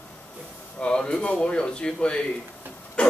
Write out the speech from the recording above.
如果我有机会。